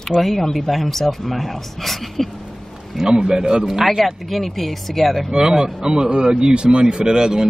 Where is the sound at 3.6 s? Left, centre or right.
Centre.